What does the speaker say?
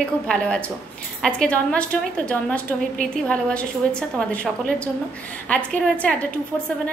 খুব ভালো আছো। আজকে জন্মাষ্টমী, তো জন্মাষ্টমীর প্রীতি, ভালোবাসা, শুভেচ্ছা তোমাদের সকলের জন্য। আজকে রয়েছে আড্ডা 247।